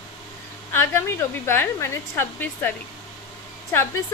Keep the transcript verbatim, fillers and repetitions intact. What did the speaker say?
আগামী রবিবার মানে ছাব্বিশ তারিখ, ছাব্বিশ।